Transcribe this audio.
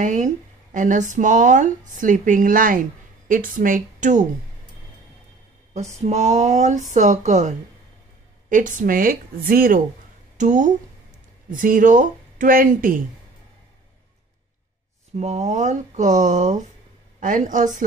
And a small sleeping line. It's make 2. A small circle. It's make 0. 2, 0, 20. Small curve and a